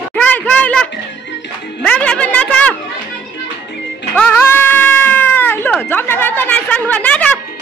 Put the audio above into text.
खै खै ल म्यामलाई पनि नाच। ओहो लु जमुना म्याम त नाचिसक्नु भयो, नाच।